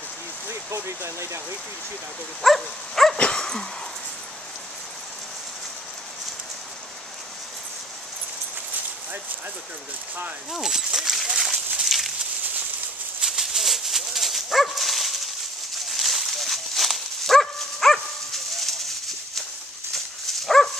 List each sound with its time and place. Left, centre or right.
0.5 s speech: right
2.4 s dog: centre
3.2 s dog: centre
10.5 s speech: centre
11.8 s a sound: centre
13.2 s dog: centre